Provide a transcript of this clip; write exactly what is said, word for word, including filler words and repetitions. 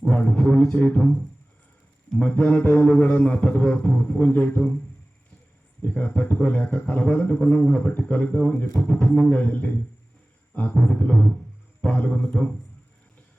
వాళ్ళు ఫోన్లు చేయటం, మధ్యాహ్న టైంలో కూడా మా పెద్దబాబు ఫోన్ చేయటం, ఇక తట్టుకోలేక కలవాలనుకున్నాం కాబట్టి కలుద్దామని చెప్పి కుటుంబంగా వెళ్ళి ఆ కోరికలో పాల్గొనటం.